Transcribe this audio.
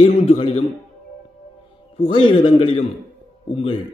பேருந்துகளிலும் புகையிரதங்களிலும் உங்கள்.